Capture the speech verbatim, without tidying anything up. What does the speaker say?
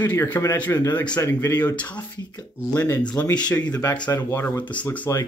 Here coming at you with another exciting video, Tawfiq Linens. Let me show you the backside of water, what this looks like.